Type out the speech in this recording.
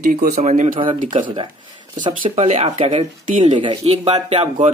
को समझने में थोड़ा सा दिक्कत होता है। तो सबसे पहले आप क्या करें, तीन लेग है, एक बात पे आप गौर।